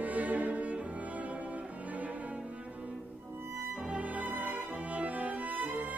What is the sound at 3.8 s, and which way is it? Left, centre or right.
Music, right.